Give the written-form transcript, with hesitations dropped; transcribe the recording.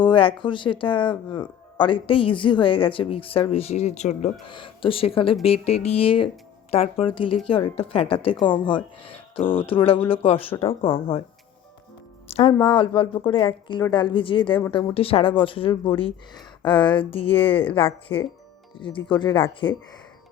এখন সেটা অনেকটা ইজি হয়ে গেছে মিক্সার মেশিনের জন্য। তো সেখানে বেটে নিয়ে তারপরে দিলে কি অনেকটা ফেটাতে কম হয়, তো তুলনামূলক কষ্টটাও কম হয়। আর মা অল্প অল্প করে 1 কিলো ডাল ভিজিয়ে দেয়, মোটামুটি সারা বছরের বড়ি দিয়ে রাখে, রেডি করে রাখে।